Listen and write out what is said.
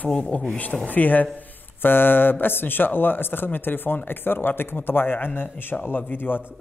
المفروض وهو يشتغل فيها. فبس ان شاء الله استخدم التليفون أكثر واعطيكم انطباعي عنه ان شاء الله فيديوهات.